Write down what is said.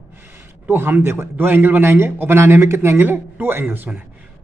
तो हम देखो दो एंगल बनाएंगे और बनाने में कितने एंगल है, 2 एंगल्स बनाए।